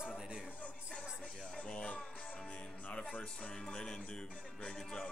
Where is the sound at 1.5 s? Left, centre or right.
Left.